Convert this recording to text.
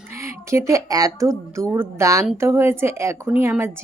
খেতে এত দুর্দান্ত হয়েছে, এখনই আমার।